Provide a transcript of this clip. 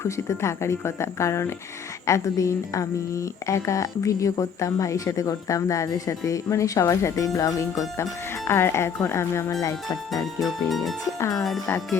খুশি তো থাকারই কথা, কারণ এতদিন আমি একা ভিডিও করতাম, ভাইয়ের সাথে করতাম, দাদাদের সাথে, মানে সবার সাথেই ব্লগিং করতাম। আর এখন আমি আমার লাইফ পার্টনারকেও পেয়ে গেছি, আর তাকে।